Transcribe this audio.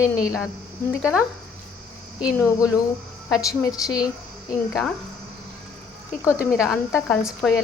దీన్ని ఇలా ఉంది కదా, ఈ నువ్వులు, పచ్చిమిర్చి, ఇంకా ఈ కొత్తిమీర అంతా కలిసిపోయే.